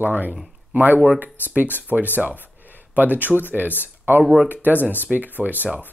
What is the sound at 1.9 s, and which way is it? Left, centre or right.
Speech, right.